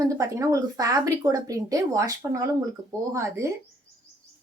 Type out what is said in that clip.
வந்து பார்த்தீங்கன்னா உங்களுக்கு ஃபேப்ரிக்கோட பிரிண்ட்டு, வாஷ் பண்ணாலும் உங்களுக்கு போகாது.